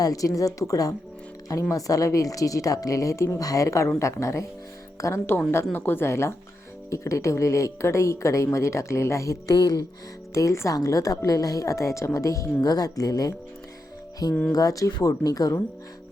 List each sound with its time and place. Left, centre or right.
0.0 s a woman's voice: left
5.7 s a woman's voice: left
10.3 s a woman's voice: left
14.5 s a woman's voice: left